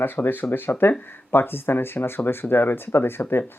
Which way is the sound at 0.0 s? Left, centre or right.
Left.